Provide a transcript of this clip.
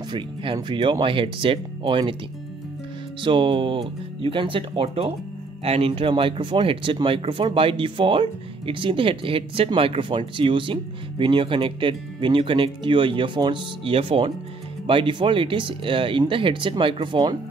Hand free or my headset or anything. So you can set auto and internal microphone, headset microphone. By default it's in the headset microphone it's using when you connect your earphone. By default it is in the headset microphone.